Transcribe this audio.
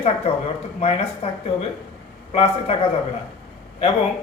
থাকতে হবে, অর্থাৎ মাইনাসে থাকতে হবে, প্লাসে থাকা যাবে না। এবং